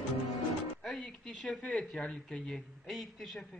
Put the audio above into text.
أي اكتشافات يا علي الكيالي، أي اكتشافات؟